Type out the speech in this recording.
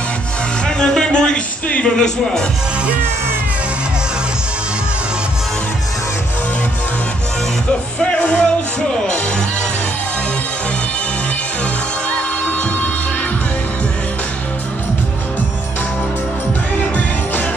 And remembering Stephen as well. The farewell tour.